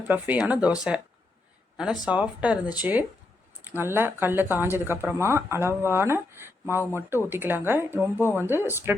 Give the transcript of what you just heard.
ஃப்ளஃபியான தோசை நல்லா சாஃப்டாக இருந்துச்சு. நல்லா கல் காஞ்சதுக்கப்புறமா அளவான மாவு மட்டும் ஊற்றிக்கலாங்க. ரொம்ப வந்து ஸ்ப்ரெட்.